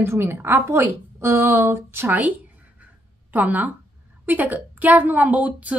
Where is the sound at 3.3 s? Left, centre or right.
Right.